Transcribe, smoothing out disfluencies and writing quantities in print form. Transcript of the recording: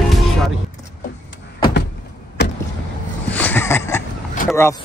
Rough.